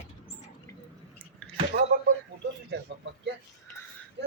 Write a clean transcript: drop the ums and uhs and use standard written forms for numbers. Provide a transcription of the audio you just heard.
Bak bak bak burada oturacağız, bak bak gel.